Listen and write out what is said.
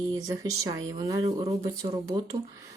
захищає. Вона робить цю роботу.